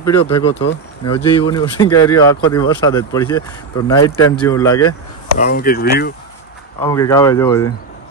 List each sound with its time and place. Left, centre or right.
0.0 s speech: centre
5.4 s speech: left
6.8 s speech: centre